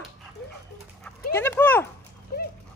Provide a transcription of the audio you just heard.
Gønne på!